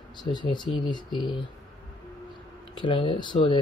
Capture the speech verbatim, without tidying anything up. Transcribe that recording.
So as you can see, this is the okay, like that. So there's